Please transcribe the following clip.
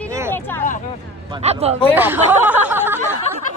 આ ભવ્ય.